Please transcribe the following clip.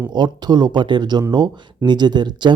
অর্থ লোপাটের জন্য নিজেদের।